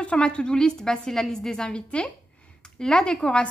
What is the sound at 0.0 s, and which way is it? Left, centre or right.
A woman's voice, left.